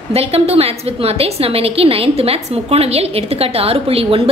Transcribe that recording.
Welcome to maths with Mathesh. நம்ம இன்னைக்கு 9th maths முக்கோணவியல் எடுத்துக்காட்டு 6.9.